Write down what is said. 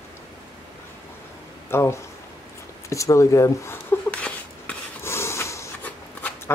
Oh, it's really good.